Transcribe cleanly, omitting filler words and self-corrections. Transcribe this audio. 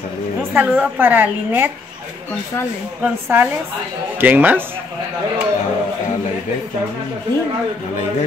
Un saludo para Linet González. González. ¿Quién más? A la Ivette también. A la Ivette.